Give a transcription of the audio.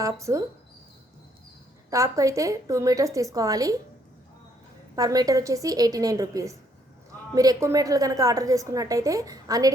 టాప్కి అయితే 2 మీటర్స్ తీసుకోవాలి. Per metre వచ్చేసి 89 రూపీస్. మీరు ఎక్కువ మీటర్లు కనుక ఆర్డర్ చేసుకున్నట్టయితే అన్నిటి.